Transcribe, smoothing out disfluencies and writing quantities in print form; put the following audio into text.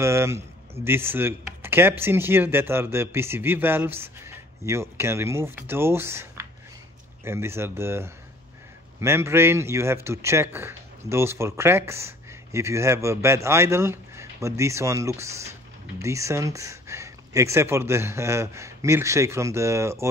These caps in here that are the PCV valves. You can remove those, and these are the membrane. You have to check those for cracks if you have a bad idle, but this one looks decent, except for the milkshake from the